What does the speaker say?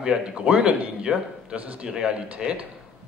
Wir die grüne Linie, das ist die Realität.